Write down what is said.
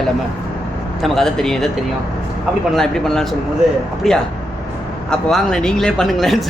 இல்லாமல் நமக்கு அதை தெரியும் இதை தெரியும், அப்படி பண்ணலாம் இப்படி பண்ணலாம்னு சொல்லும்போது, அப்படியா அப்போ வாங்களேன் நீங்களே பண்ணுங்களேன்னு.